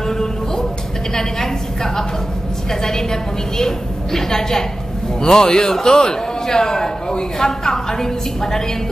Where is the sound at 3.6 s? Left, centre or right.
Centre.